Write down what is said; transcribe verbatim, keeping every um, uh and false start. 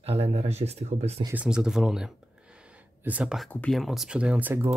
Ale na razie z tych obecnych jestem zadowolony. Zapach kupiłem od sprzedającego.